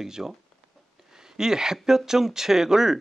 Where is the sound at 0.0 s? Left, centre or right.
Centre.